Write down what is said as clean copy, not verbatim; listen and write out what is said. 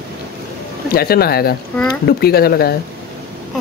ऐसे नहाएगा? हाँ। डुबकी कैसे लगाया?